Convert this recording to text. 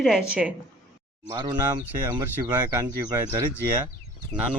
રહે છે. મારું નામ છે અમરસિંહભાઈ કાનજીભાઈ દરજીયા, નાનું.